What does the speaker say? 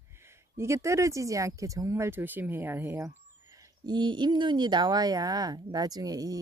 이게 떨어지지 않게 정말 조심해야 해요. 이 잎눈이 나와야 나중에 이